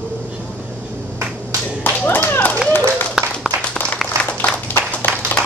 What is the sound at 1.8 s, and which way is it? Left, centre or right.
Clapping, left.